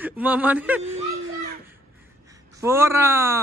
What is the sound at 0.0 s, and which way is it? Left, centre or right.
Speech, centre.